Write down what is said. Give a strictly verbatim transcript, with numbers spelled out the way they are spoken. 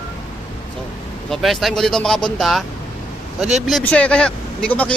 So, so first time ko dito makapunta. So liblib siya eh, kaya hindi ko makita.